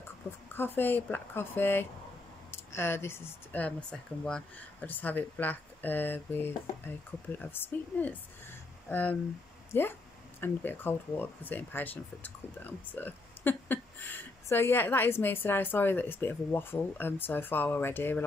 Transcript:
Cup of coffee, black coffee. This is my second one. I just have it black with a couple of sweeteners. Yeah, and a bit of cold water because I'm impatient for it to cool down. So yeah, that is me today. Sorry that it's a bit of a waffle so far already.